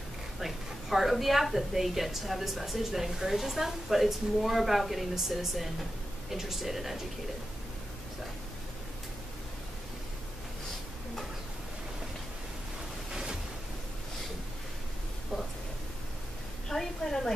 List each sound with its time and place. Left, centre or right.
0.4 s a woman's voice: centre
13.1 s waves: centre
16.6 s a sound: centre